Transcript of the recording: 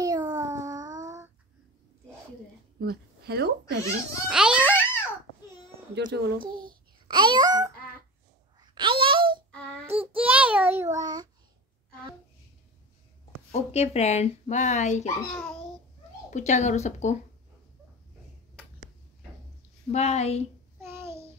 Hello कह दीजिए, जोर से बोलो। Okay friend, bye कहते, पूछा करो सबको, बाय।